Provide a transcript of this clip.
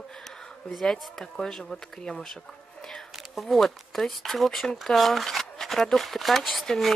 взять такой же вот кремушек. Вот, то есть, в общем-то, продукты качественные.